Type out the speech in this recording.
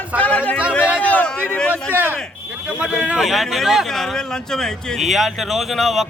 ఇయాల్టి రోజున.